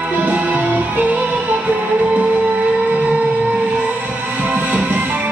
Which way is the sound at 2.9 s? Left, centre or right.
Right.